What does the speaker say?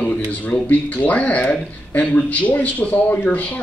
O Israel, be glad and rejoice with all your heart.